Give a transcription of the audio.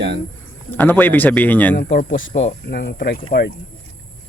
Ano po ibig sabihin yan? Anong purpose po ng Tricho card?